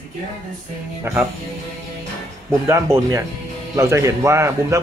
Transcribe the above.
นะครับ มุมด้านบนเนี่ยเราจะเห็นว่ามุมด้าน